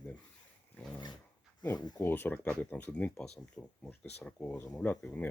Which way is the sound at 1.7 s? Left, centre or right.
Left.